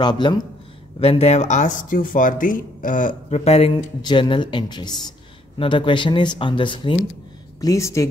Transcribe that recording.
Problem when they have asked you for the preparing journal entries. Now the question is on the screen. Please take